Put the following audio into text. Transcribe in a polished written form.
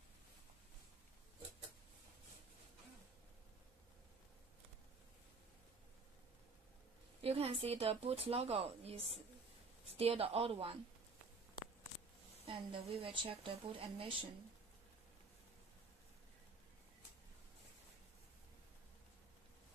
You can see the boot logo is still the old one. And we will check the boot animation.